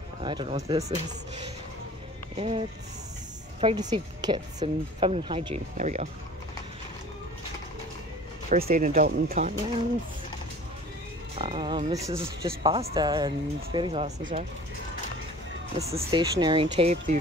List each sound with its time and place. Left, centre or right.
0.2 s speech: centre
2.3 s speech: centre
3.6 s speech: centre
8.5 s speech: right
11.3 s speech: centre
15.9 s speech: centre